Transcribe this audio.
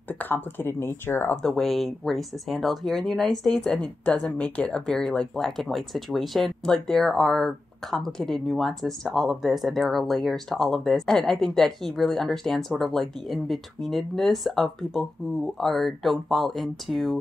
The complicated nature of the way race is handled here in the United States, and it doesn't make it a very like black and white situation. Like there are complicated nuances to all of this and there are layers to all of this. And I think that he really understands sort of like the in-betweenedness of people who don't fall into